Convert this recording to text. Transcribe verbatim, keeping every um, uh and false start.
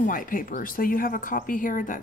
White paper. So you have a copy here that